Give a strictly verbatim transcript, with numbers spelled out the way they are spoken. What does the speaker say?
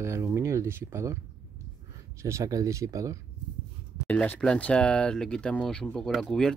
De aluminio, el disipador. Se saca el disipador. En las planchas le quitamos un poco la cubierta.